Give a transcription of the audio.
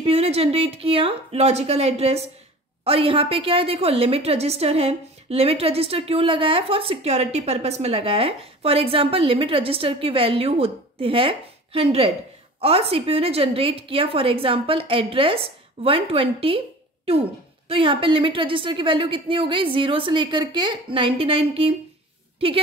ने जनरेट किया logical address. और यहाँ पे क्या है, देखो लिमिट रजिस्टर है। लिमिट रजिस्टर क्यों लगाया है? For security purpose में लगाया है। For example limit register की वैल्यू होती है 100 और सीपीयू ने जनरेट किया for example address 122, तो यहाँ पे लिमिट रजिस्टर की वैल्यू कितनी हो गई, 0 से लेकर के 99 की, ठीक है।